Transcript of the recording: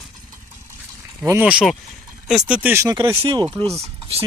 Воно що естетично красиво, плюс всі.